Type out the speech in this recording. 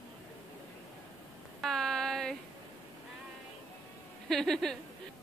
Bye. Bye.